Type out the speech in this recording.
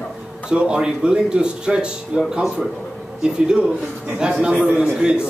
So are you willing to stretch your comfort? If you do, that number will increase.